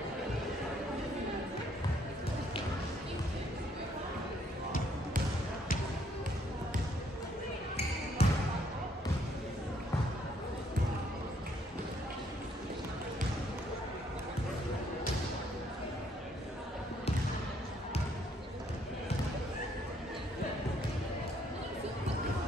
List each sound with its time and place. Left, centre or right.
8.2 s basketball bounce: centre